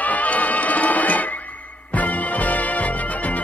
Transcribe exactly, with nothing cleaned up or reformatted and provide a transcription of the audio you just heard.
(no speech)